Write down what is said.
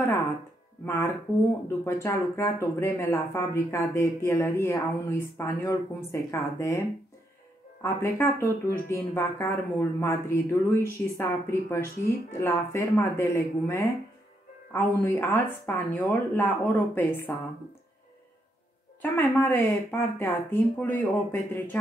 Adevărat, Marcu, după ce a lucrat o vreme la fabrica de pielărie a unui spaniol cum se cade, a plecat totuși din vacarmul Madridului și s-a pripășit la ferma de legume a unui alt spaniol la Oropesa. Cea mai mare parte a timpului o petrecea.